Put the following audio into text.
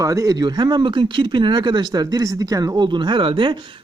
Ediyor. Hemen bakın kirpinin arkadaşlar derisi dikenli olduğunu herhalde.